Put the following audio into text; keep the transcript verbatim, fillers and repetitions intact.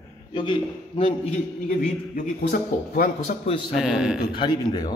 여기는 이게 이게 위 여기 고사포, 부안 고사포에서 잡은 네. 그 가리비인데요.